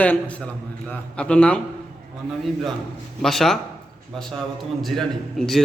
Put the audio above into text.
আলহামদুলিল্লাহ। আপনার নাম? আমার নাম ইমরান। বাসা? বাসা বর্তমান জিরানি। জি।